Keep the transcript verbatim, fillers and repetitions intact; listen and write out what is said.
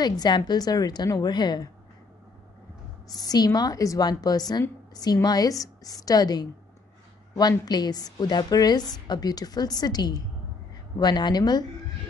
Examples are written over here. Seema is one person. Seema is studying. One place, Udaipur is a beautiful city. One animal.